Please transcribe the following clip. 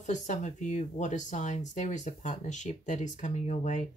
For some of you water signs, there is a partnership that is coming your way.